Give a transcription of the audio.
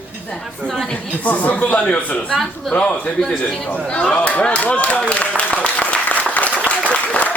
Artık daha ne diyeyim? Siz mi kullanıyorsunuz? Ben kullanıyorum. Bravo, tebrik ederim. Bravo. Evet, hoş geldiniz.